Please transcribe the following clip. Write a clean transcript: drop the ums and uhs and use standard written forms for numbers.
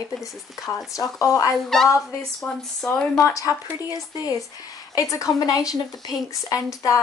This is the cardstock. Oh, I love this one so much. How pretty is this? It's a combination of the pinks and that.